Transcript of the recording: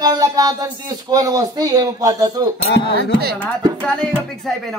కాంతని తీసుకొని వస్తే ఏమి పద్ధతి? ఫిక్స్ అయిపోయినా.